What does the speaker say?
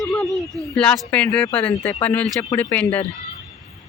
Last पेंढरपर्यंत आहे, पनवेलच्या पुढे पेंढर.